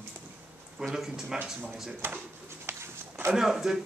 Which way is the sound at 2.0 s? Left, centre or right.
Right.